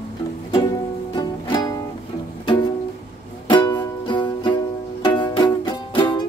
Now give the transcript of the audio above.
(no speech)